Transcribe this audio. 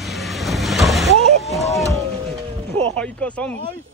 ओ भाई कसम।